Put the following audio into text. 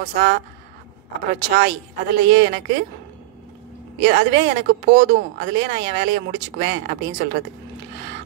அப்புறம் சாய், அதுலேயே எனக்கு அதுவே எனக்கு போதும், அதுலேயே நான் என் வேலையை முடிச்சுக்குவேன் அப்படின்னு சொல்கிறது.